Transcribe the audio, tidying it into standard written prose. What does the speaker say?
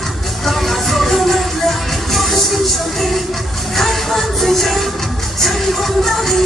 爆发所有能量，我的新生命，开关最强，成功到底。